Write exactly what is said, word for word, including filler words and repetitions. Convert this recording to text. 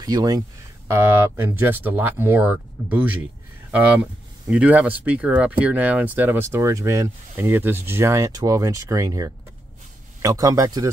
Appealing, uh, and just a lot more bougie. Um, you do have a speaker up here now instead of a storage bin, and you get this giant twelve inch screen here. I'll come back to this.